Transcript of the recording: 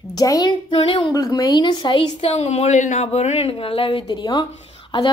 ஜெயண்ட்னோடனே உங்களுக்கு மெயினாக சைஸ் தான் உங்கள் மூளையில் ஞாபகம் வரும்னு எனக்கு நல்லாவே தெரியும்.